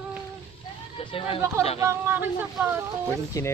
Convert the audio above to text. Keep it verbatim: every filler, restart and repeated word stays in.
Nabakurba ang aking sapatos. Yung.